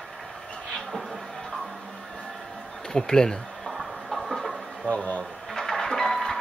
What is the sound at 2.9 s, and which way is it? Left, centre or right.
Speech, centre.